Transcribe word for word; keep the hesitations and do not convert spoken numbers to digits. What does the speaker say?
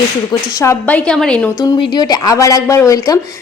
শুরু করছি। সবাইকে আমার এই নতুন ভিডিওতে আবার একবার welcome.